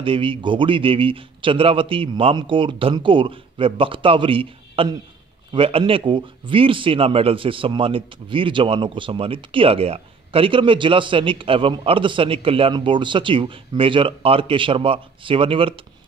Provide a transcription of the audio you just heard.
देवी, घोगड़ी देवी, चंद्रावती, मामकोर, धनकोर व बख्तावरी व अन्य को वीर सेना मेडल से सम्मानित वीर जवानों को सम्मानित किया गया। कार्यक्रम में जिला सैनिक एवं अर्ध सैनिक कल्याण बोर्ड सचिव major RK Sharma सेवानिवृत्त,